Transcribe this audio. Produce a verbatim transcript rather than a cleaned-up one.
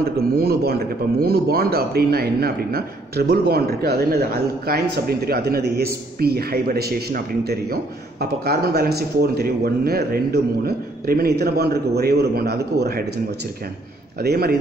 இருக்குது? மூணு பாண்ட் இருக்குது. இப்போ மூணு பாண்ட் அப்படின்னா என்ன அப்படின்னா ட்ரிபிள் பாண்ட் இருக்குது. அது என்னது? அல்கைன்ஸ் அப்படின்னு தெரியும். அது என்னது? எஸ்பி ஹைபிரிடைசேஷன் அப்படின்னு தெரியும். அப்போ கார்பன் வேலன்சி ஃபோர்னு தெரியும். ஒன்று, ரெண்டு, மூணு. ரிமைனிங் இத்தனை பாண்ட் இருக்குது? ஒரே ஒரு பாண்ட், அதுக்கு ஒரு ஹைட்ரஜன் வச்சிருக்கேன். அதே மாதிரி.